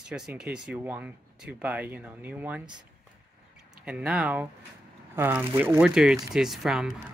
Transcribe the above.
Just in case you want to buy, you know, new ones. And now we ordered this from